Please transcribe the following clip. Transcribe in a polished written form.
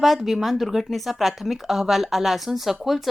विमान दुर्घटनेचा प्राथमिक अहवाल आला असून सखोल.